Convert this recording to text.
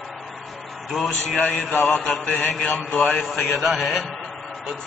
जो शिया ये दावा करते हैं कि हम दुआए सैयदा हैं, तो।